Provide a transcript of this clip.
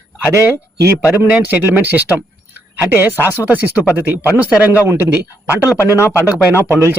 అదే ఈ permanent settlement system, అంటే శాశ్వత శిస్తు పద్ధతి. పన్ను స్థిరంగా ఉంటుంది. పంటలు పండినా పండకపోయినా పన్నులు.